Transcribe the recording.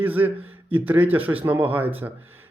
лізе, і третя щось намагається.